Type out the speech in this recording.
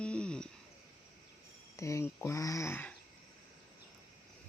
แตงกวา